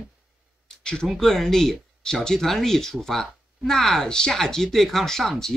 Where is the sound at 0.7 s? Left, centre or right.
Centre.